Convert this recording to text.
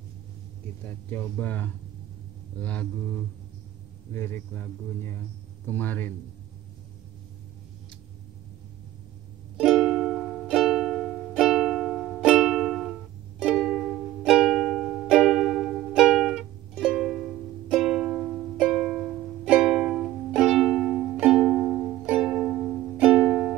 Kita coba lagu lirik lagunya kemarin.